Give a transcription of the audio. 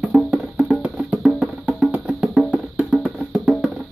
(no speech)